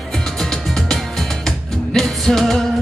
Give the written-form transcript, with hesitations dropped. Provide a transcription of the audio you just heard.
And it's a